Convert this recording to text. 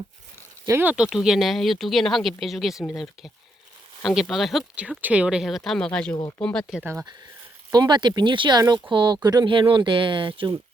요 또 두 개네. 요 두 개는 한 개 빼주겠습니다. 이렇게 한 개 빠가 흑채 요래 해가 담아가지고 봄밭에다가 봄밭에 비닐 씌워놓고 거름 해놓은데 좀.